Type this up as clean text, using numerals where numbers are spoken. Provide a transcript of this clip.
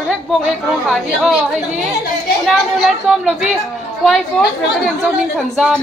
Hlek bawng ek rawng ha hi aw hei hi unaunu Laltlawm Lovi, wife of Reverend Zohmingthanzama.